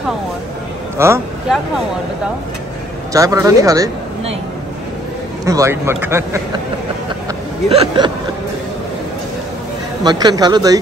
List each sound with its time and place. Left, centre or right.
0.9 s a man's voice: centre
3.1 s a man's voice: centre
5.4 s a man's voice: centre
7.7 s a man's voice: centre
10.0 s a man's voice: centre